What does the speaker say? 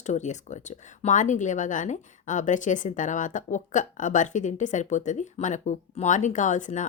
Store చేసుకోవచ్చు. Morning లేవగానే brush చేసిన తర్వాత ఒక్క బర్ఫీ తింటే సరిపోతుంది. మనకు మార్నింగ్ కావాల్సిన.